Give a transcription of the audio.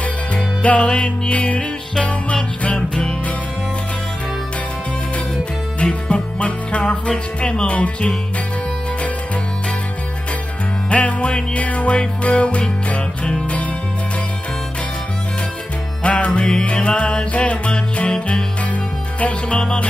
Darling, you do so much for me. You book my car for its MOT. And when you're away for a week or two, I realize how much you do. Have some money.